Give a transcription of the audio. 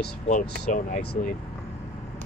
Just floats so nicely.